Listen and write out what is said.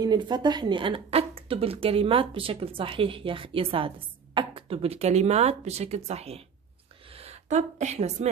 الفتح إني أنا أكتب الكلمات بشكل صحيح يا سادس، أكتب الكلمات بشكل صحيح. طب إحنا سمعنا.